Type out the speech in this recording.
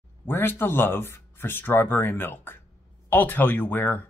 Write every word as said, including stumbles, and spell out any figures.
Where's the love for strawberry milk? I'll tell you where.